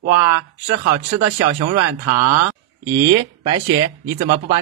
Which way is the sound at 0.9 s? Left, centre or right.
Right.